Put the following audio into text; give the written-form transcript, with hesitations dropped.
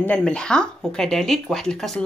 عندنا الملحة وكذلك واحد الكاس.